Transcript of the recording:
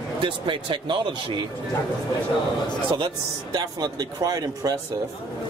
Display technology. So that's definitely quite impressive.